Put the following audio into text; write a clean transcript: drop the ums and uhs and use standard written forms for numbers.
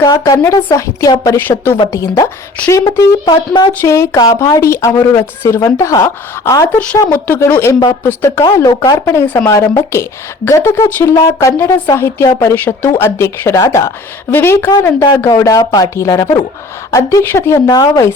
ಕನ್ನಡ ಸಾಹಿತ್ಯ ಪರಿಷತ್ತು ವತಿಯಿಂದ ಶ್ರೀಮತಿ ಪದ್ಮಾ ಜೆ ಕಾಬಾಡಿ ಅವರು ರಚಿಸಿರುವಂತಹ ಆದರ್ಶ ಮುತ್ತುಗಳು ಎಂಬ ಪುಸ್ತಕ ಲೋಕಾರ್ಪಣೆ ಸಮಾರಂಭಕ್ಕೆ ಗದಗ ಜಿಲ್ಲಾ ಕನ್ನಡ ಸಾಹಿತ್ಯ ಪರಿಷತ್ತು ಅಧ್ಯಕ್ಷರಾದ ವಿವೇಕಾನಂದ ಗೌಡ ಪಾಟೀಲರವರು ಅಧ್ಯಕ್ಷತೆಯನ್ನ.